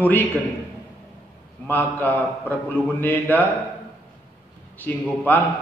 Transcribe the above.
Nuriken maka perpulungen enda si enggo pang.